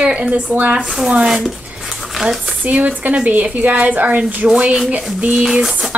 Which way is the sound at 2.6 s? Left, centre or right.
Right.